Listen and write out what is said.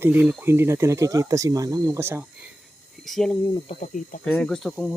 Hindi natin nakikita si Manang yung kasama. Siya lang yung nagpapakita kasi. Kaya gusto kong